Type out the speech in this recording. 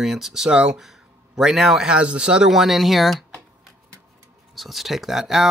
So right now it has this other one in here. So let's take that out.